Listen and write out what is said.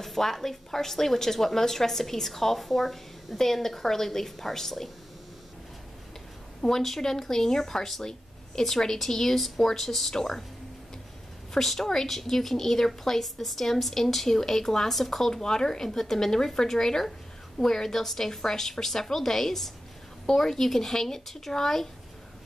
Flat leaf parsley, which is what most recipes call for, than the curly leaf parsley. Once you're done cleaning your parsley, it's ready to use or to store. For storage, you can either place the stems into a glass of cold water and put them in the refrigerator, where they'll stay fresh for several days, or you can hang it to dry.